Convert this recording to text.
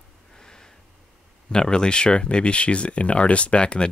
Not really sure. Maybe she's an artist back in the